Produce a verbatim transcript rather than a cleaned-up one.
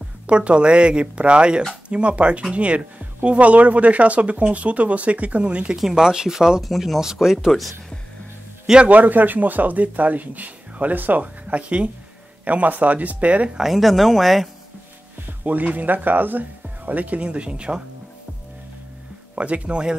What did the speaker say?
Porto Alegre, praia e uma parte em dinheiro. O valor eu vou deixar sob consulta, você clica no link aqui embaixo e fala com um de nossos corretores. E agora eu quero te mostrar os detalhes, gente. Olha só, aqui é uma sala de espera, ainda não é o living da casa. Olha que lindo, gente, ó. Pode dizer que não